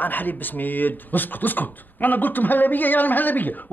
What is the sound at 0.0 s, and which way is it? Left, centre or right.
A woman's voice, left.